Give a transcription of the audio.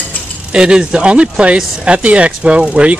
It is the only place at the expo where you